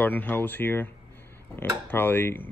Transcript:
Garden hose here. Probably